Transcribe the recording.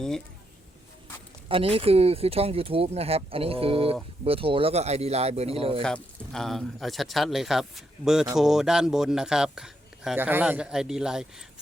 อันนี้คือช่อง YouTube นะครับ อันนี้คือเบอร์โทรแล้วก็ ID Line เบอร์นี้เลย ครับเอาชัดๆเลยครับ เบอร์โทรด้านบนนะครับ จะให้ ข้างล่างก็ ID Line.